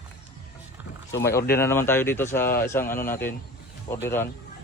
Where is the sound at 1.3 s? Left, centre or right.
Left.